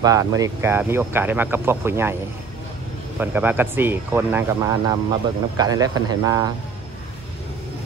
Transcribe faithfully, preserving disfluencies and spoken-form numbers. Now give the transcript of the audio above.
บ้านเมื่อนี้ก็มีโอกาสได้มากับพวกผู้ใหญ่ เพิ่นก็มากันสี่คนนางก็มานำมาเบิ่งน้ำกันนี่แหละเพิ่นให้มา